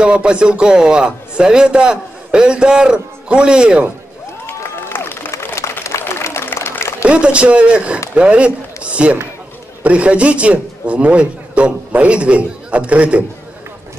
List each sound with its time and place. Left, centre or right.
0.0 s a man's voice: centre
4.5 s a sound: left
7.0 s a man's voice: centre